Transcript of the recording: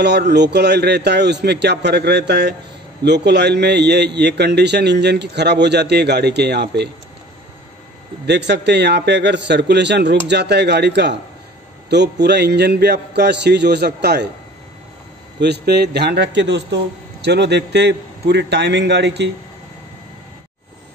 और local oil रहता है उसमें क्या फ़र्क रहता है। लोकल ऑयल में ये कंडीशन इंजन की ख़राब हो जाती है गाड़ी के। यहाँ पे देख सकते हैं, यहाँ पे अगर सर्कुलेशन रुक जाता है गाड़ी का तो पूरा इंजन भी आपका सीज हो सकता है। तो इस पर ध्यान रख के दोस्तों, चलो देखते हैं पूरी टाइमिंग गाड़ी की।